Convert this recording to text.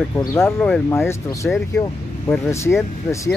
Recordarlo, el maestro Sergio, pues recién.